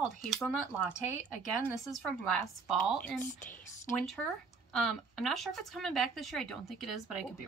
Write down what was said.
Called Hazelnut Latte. Again, this is from last fall and winter. I'm not sure if it's coming back this year. I don't think it is, but I could be